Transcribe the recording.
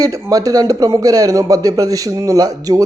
മറ്റു രണ്ട് പ്രമുഖരായിരുന്നു മധ്യപ്രദേശിൽ നിന്നുള്ള ജ്യോതി.